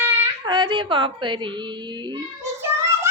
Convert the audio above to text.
अरे बाप रे।